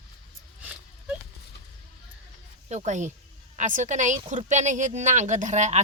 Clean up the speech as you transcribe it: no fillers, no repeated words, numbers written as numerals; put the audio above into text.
हो काही असं का नाही, खुरप्यानं हे नांग धरा.